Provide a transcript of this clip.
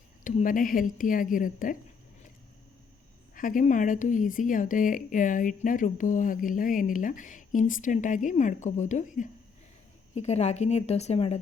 ತುಂಬಾ ಹೆಲ್ತಿಯಾಗಿರುತ್ತೆ. ಹಾಗೆ ಮಾಡೋದು ಈಸಿ, ಯಾವುದೇ ಹಿಟ್ಟನ್ನ ರುಬ್ಬೋ ಹಾಗಿಲ್ಲ, ಏನಿಲ್ಲ, ಇನ್ಸ್ಟೆಂಟಾಗಿ ಮಾಡ್ಕೋಬೋದು. ಈಗ ರಾಗಿ ನೀರು ದೋಸೆ ಮಾಡೋದು.